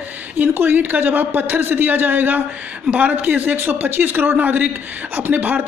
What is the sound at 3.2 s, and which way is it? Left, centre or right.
Speech, right.